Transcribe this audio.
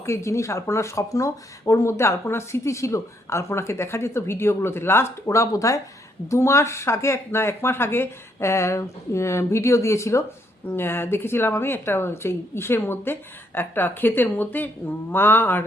জিনিস, আলপনার স্বপ্ন, ওর মধ্যে আলপনার স্মৃতি ছিল, আলপনাকে দেখা যেত ভিডিওগুলোতে। লাস্ট ওরা বোধহয় 2 মাস আগে না 1 মাস আগে ভিডিও দিয়েছিল, দেখেছিলাম আমি একটা সেই ইসের মধ্যে, একটা ক্ষেতের মধ্যে মা আর।